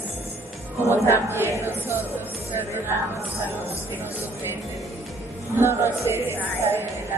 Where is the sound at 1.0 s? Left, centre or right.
Right.